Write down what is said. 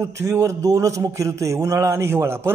पृथ्वीवर दोनच मुख्य ऋतू आहे, उन्हाळा आणि हिवाळा.